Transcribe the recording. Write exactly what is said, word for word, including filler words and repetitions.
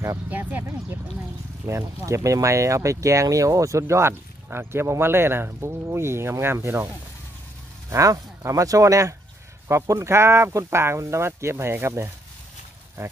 ครับ แกงแซ่บไปเก็บใหม่ แม่นเก็บใหม่ๆเอาไปแกงนี่โอ้สุดยอดเอาเก็บออกมาเลยนะปุ้ยงามๆพี่น้อง เอาเอามาโชว์เนี่ย ขอบคุณครับคุณป้าคุณมาเก็บให้ครับเนี่ย